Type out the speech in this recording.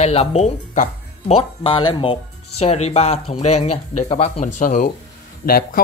Đây là 4 cặp Bose 301 series 3 thùng đen nha, để các bác mình sở hữu. Đẹp không?